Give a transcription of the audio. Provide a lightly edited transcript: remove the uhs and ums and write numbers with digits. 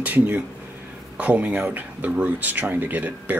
Continue combing out the roots, trying to get it bare.